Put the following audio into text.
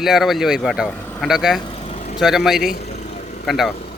ഇതിലേറെ വലിയ പൈപ്പാട്ടോ. കണ്ടോക്കെ ചുരമാതിരി കണ്ടോ.